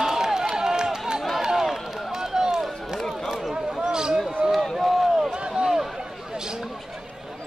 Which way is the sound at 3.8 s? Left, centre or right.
Right.